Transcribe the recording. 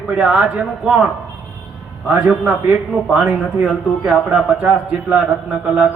પડ્યા. આજ એનું કોણ? ભાજપના પેટનું પાણી નથી હલતું કે આપણા 50 જેટલા રત્ન કલાકાર.